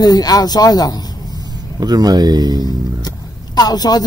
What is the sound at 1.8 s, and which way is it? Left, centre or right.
Speech, right.